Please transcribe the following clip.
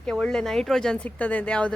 ಒಳ್ಳೆ ನೈಟ್ರೋಜನ್ ಸಿಗ್ತದೆ ಅಂತ ಯಾವುದು.